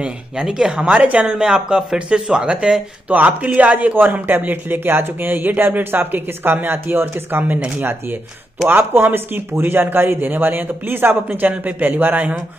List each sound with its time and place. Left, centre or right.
0.0 s speech: centre
0.8 s speech: right
8.6 s speech: right
11.4 s speech: right